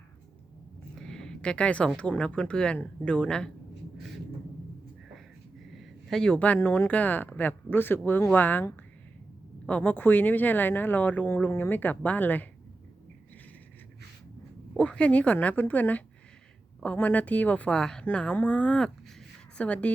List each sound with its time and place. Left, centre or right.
0.9 s a sound: centre
2.0 s a woman's voice: centre
5.7 s speech: centre; by 8.6 s left
9.6 s speech: centre
14.8 s a woman's voice: centre